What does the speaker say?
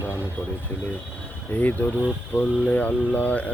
দান করেছিলে। এই দরুদ পড়লে আল্লাহ।